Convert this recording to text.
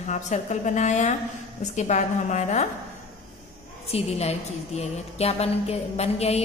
Half circle बनाया, उसके बाद हमारा सीधी लाइन खींच दिया गया। क्या बन गया ये?